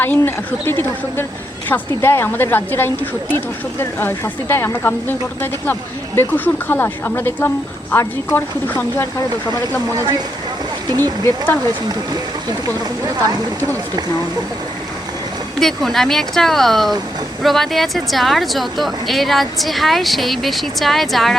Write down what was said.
আইন সত্যিই কি ধর্ষকদের শাস্তি দেয়? আমাদের রাজ্যের আইন কি সত্যিই ধর্ষকদের শাস্তি দেয়? আমরা কামদুনির ঘটনায় দেখলাম বেকসুর খালাস, আমরা দেখলাম আরজিকর শুধু সঞ্জয়ের ঘাড়ে দোষ, আমরা দেখলাম মনোজিৎ তিনি গ্রেপ্তার হয়েছেন ঠিকই, কিন্তু কোনো রকম কোনো তার বিরুদ্ধে কোনো স্টেপ নেওয়া হয়নি। দেখুন, আমি একটা প্রবাদে আছে, যার যত এ রাজ্যে হায় সেই বেশি চায়, যার।